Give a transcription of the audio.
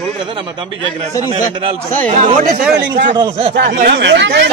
சொல்றதை நம்ம தம்பி கேக்குறாரு. 2 நாள் சார், எங்க ஓட்டே தேவையில்லைன்னு சொல்றாங்க சார்.